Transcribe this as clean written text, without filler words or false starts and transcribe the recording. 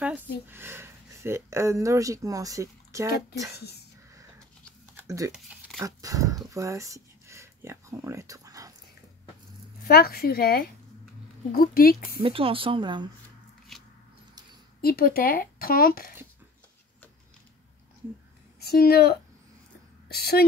Oui. C'est logiquement c'est 4, 4, 2, 6. 2. Hop, voici. Et après on la tourne. Farfuret, Goupix. Mettons ensemble. Hein. Hippoté, Trempe, Sino,